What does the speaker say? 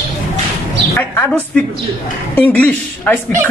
I don't speak English. I speak.